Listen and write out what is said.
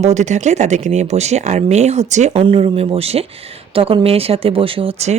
বৌদি থাকলে তাদেরকে নিয়ে বসে, আর মেয়ে হচ্ছে অন্য রুমে বসে। তখন মেয়ের সাথে বসে হচ্ছে।